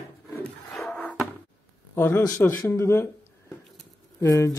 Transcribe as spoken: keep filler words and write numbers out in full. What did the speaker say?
Arkadaşlar şimdi de e,